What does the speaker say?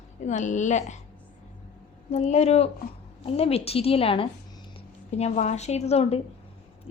ഇത് നല്ല മെറ്റീരിയലാണ്. അപ്പം ഞാൻ വാഷ് ചെയ്തതുകൊണ്ട്.